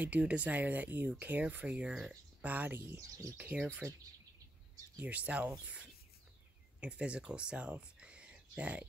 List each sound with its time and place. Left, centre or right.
0.0 s speech: right
3.0 s speech: right
3.3 s speech: right
5.0 s speech: right
6.8 s speech: centre